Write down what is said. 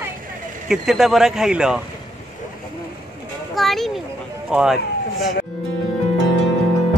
କେତେଟା ବରା ଖାଇଲ? ଗଣିନି। ଆଚ୍ଛା।